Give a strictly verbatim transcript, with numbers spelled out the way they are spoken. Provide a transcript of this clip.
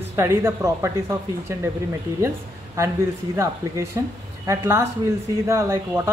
Study the properties of each and every materials and we'll see the application. At last we'll see the like what are.